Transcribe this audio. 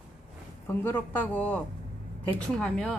번거롭다고 대충 하면.